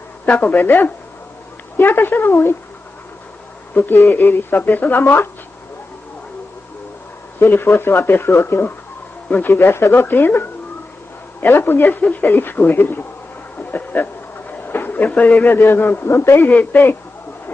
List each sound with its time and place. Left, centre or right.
0.2 s speech: left
3.8 s speech: left
7.3 s speech: left
11.4 s speech: left
13.6 s a sound: left
14.7 s speech: left
15.4 s a man's voice: left